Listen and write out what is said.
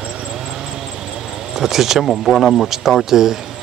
Tao thì chế một bữa nó một tao chế.